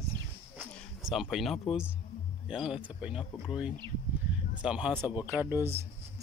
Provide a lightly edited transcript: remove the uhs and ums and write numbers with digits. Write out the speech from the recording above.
Some pineapples. Yeah, that's a pineapple growing. Some Hass avocados.